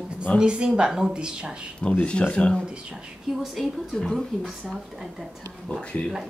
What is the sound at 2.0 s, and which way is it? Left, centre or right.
Speech, left.